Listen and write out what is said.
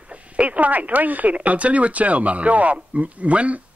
It's like drinking. I'll tell you a tale, Marilyn. Go on. When